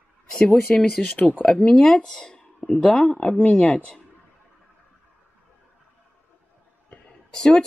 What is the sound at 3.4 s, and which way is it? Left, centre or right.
Speech, left.